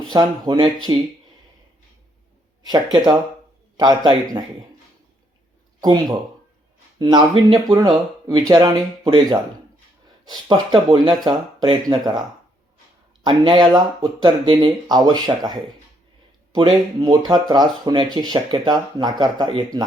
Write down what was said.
नुकसान होण्याची शक्यता टाळता येत नाही. कुंभ, नाविन्यपूर्ण विचाराने पुढे जाल. स्पष्ट बोलण्याचा प्रयत्न करा. अन्यायाला उत्तर देणे आवश्यक आहे. पुढे मोठा त्रास होण्याची शक्यता नाकारता येत नाही.